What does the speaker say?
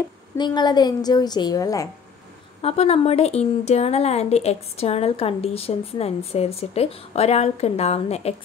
നിങ്ങളത് എൻജോയ് ചെയ്യും അല്ലേ? അപ്പോൾ നമ്മുടെ internal and external കണ്ടീഷൻസിനനുസരിച്ചിട്ട് ഒരാൾക്കുണ്ടാവുന്ന.